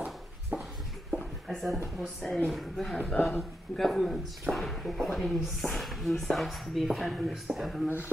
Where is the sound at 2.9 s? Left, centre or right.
Centre.